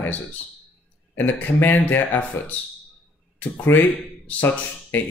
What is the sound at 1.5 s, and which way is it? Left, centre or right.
Speech, left.